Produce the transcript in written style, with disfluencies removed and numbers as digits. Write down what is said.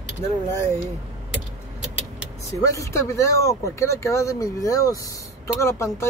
Denle un like ahí. Si ves este video, cualquiera que vea de mis videos, toca la pantalla.